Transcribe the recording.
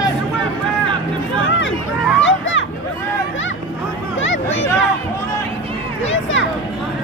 Luca! Good, Luca! Luca!